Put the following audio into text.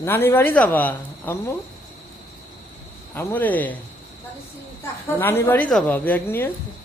নানি বাড়ি যাবা আম্মু? আম্মু রে, নানি বাড়ি যাবা ব্যাগ নিয়ে?